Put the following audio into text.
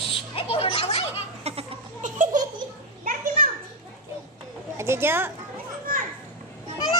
Ay, puro laway. Dirty mouth. Ajojo.